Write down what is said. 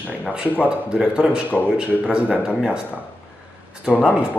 Np. Dyrektorem szkoły czy prezydentem miasta. Stronami w